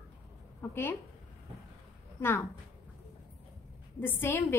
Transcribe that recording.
Okay, now the same way.